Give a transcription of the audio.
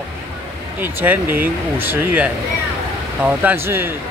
1050元，哦，但是。